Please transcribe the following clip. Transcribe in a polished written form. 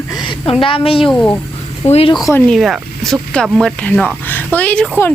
น้องด้าไม่อยู่ อุ้ยทุกคนนี่แบบสุกกับหมดเนาะเฮ้ยทุกคน